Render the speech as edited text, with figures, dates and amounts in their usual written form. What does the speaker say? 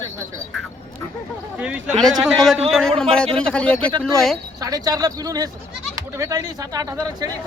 पिल्ल्याची पण क्वालिटी मित्रांनो एक नंबर आहे. दोन्हीच्या खाली एक एक पिल्लू आहे. 4.5ला पिलून हे कुठे भेटायली? 7-8 हजार शेळी.